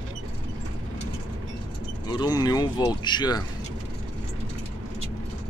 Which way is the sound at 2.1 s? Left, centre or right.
Centre.